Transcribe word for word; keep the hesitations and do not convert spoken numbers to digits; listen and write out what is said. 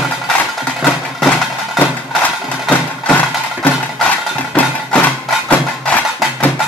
(no speech)